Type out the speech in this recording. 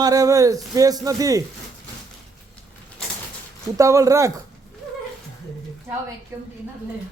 મારે હવે સ્પેસ નથી, ઉતાવળ રાખ. જાઓ, વેક્યુમ ક્લીનર લઈ.